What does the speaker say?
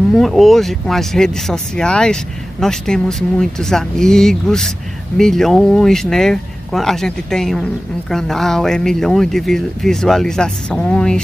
Hoje, com as redes sociais, nós temos muitos amigos, milhões, né? A gente tem um canal, é milhões de visualizações.